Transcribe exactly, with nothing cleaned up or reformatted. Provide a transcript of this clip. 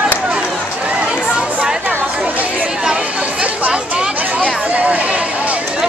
Yeah.